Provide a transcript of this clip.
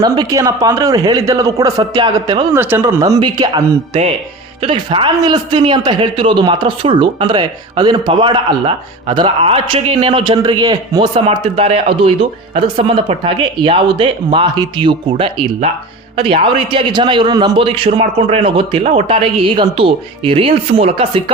ನಂಬಿಕೆ ಏನಪ್ಪಾ ಅಂದ್ರೆ ಇವರು ಹೇಳಿದ್ದೆಲ್ಲವೂ ಕೂಡ ಸತ್ಯ ಆಗುತ್ತೆ ಅನ್ನೋದು ಒಂದಷ್ಟು ಜನರ ನಂಬಿಕೆ ಅಂತೆ. ಜೊತೆಗೆ ಫ್ಯಾನ್ ನಿಲ್ಲಿಸ್ತೀನಿ ಅಂತ ಹೇಳ್ತಿರೋದು ಮಾತ್ರ ಸುಳ್ಳು. ಅಂದ್ರೆ ಅದೇನು ಪವಾಡ ಅಲ್ಲ, ಅದರ ಆಚೆಗೆ ಇನ್ನೇನೋ ಜನರಿಗೆ ಮೋಸ ಮಾಡ್ತಿದ್ದಾರೆ ಅದು ಇದು, ಅದಕ್ಕೆ ಸಂಬಂಧಪಟ್ಟ ಹಾಗೆ ಯಾವುದೇ ಮಾಹಿತಿಯೂ ಕೂಡ ಇಲ್ಲ. ಅದು ಯಾವ ರೀತಿಯಾಗಿ ಜನ ಇವ್ರನ್ನ ನಂಬೋದಕ್ಕೆ ಶುರು ಮಾಡ್ಕೊಂಡ್ರೆ ಏನೋ ಗೊತ್ತಿಲ್ಲ. ಒಟ್ಟಾರೆಯಾಗಿ ಈಗಂತೂ ಈ ರೀಲ್ಸ್ ಮೂಲಕ ಸಿಕ್ಕ.